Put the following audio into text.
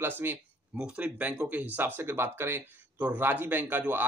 Plus में। मुख्तलिफ बैंकों के हिसाब से अगर बात करें तो राजी बैंक का जो